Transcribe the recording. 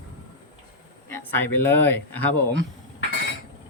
เนี่ยใส่ไปเลยนะครับผม